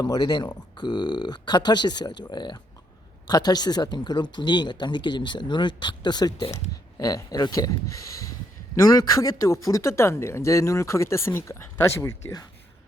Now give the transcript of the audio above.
뭐래 되노? 그 카타르시스라죠. 예. 카타르시스 같은 그런 분위기가 딱 느껴지면서 눈을 탁 떴을 때, 예, 이렇게 눈을 크게 뜨고 부릅떴다는데요. 이제 눈을 크게 떴습니까? 다시 볼게요.